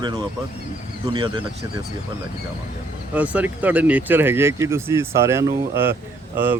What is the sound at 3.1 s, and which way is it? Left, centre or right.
Speech, centre.